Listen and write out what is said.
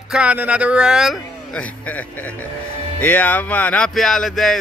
Corner of the world. Yeah, man. Happy holidays.